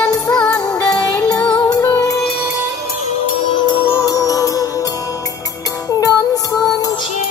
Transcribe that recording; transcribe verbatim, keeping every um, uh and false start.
Gian đầy lưu luyến đón xuân.